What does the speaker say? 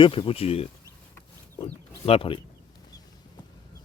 옆에 붙지 날파리.